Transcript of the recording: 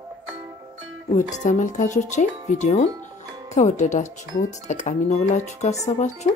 ውድ ተመልካቾቼ፣ ቪዲዮውን ከወደዳችሁት፣ ጠቃሚ ነው ብላችሁ ካሰባችሁ